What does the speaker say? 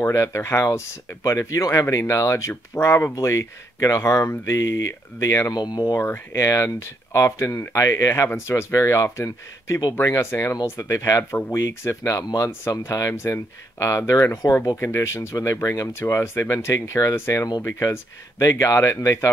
At their house. But if you don't have any knowledge, you're probably going to harm the animal more. And often, it happens to us very often, people bring us animals that they've had for weeks, if not months sometimes, and they're in horrible conditions when they bring them to us. They've been taking care of this animal because they got it and they thought